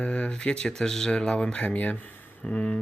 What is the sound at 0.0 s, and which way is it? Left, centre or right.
Speech, left.